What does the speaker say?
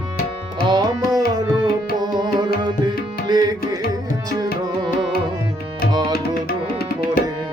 আমারও পরাণে লেগেছে রং আগুন পরে।